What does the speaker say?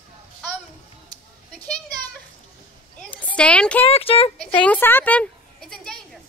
The kingdom is Stay in character. Things happen. It's in danger.